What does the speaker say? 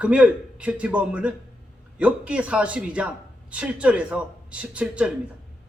금요일 큐티 본문은 욥기 42장 7절에서 17절입니다.